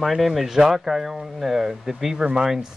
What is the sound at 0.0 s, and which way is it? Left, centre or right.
Speech, centre.